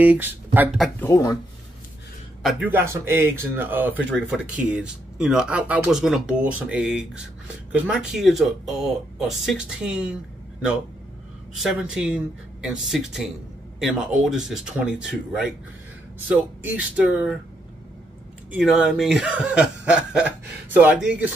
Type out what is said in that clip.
Eggs. I hold on. I do got some eggs in the refrigerator for the kids. You know, I was going to boil some eggs because my kids are 16, no, 17 and 16. And my oldest is 22, right? So Easter, you know what I mean? So I did get